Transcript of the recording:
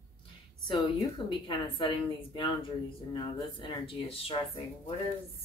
So you can be kind of setting these boundaries, and now this energy is stressing. What is